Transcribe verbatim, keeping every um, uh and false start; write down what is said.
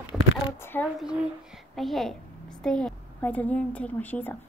I will tell you right here. Stay here. Wait, I didn't take my shoes off.